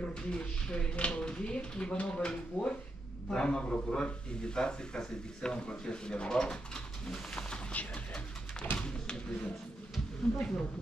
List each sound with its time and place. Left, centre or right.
0.1 s a man's voice: left
7.7 s speech: left
8.7 s pigeon: left
10.3 s a man's voice: left